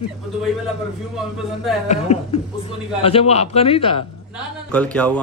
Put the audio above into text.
वो दुबई वाला परफ्यूम हमें पसंद आया था, उसको निकाल। अच्छा वो आपका नहीं था? ना, ना। कल क्या हुआ?